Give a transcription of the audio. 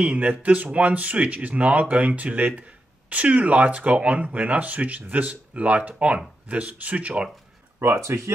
Mean that this one switch is now going to let two lights go on when I switch this light on, this switch on. Right, so here